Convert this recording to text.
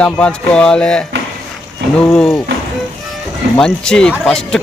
సంపాదించుకోవాలి. నువ్వు మంచి ఫస్ట్.